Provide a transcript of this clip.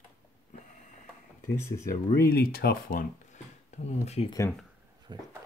This is a really tough one. Don't know if you can.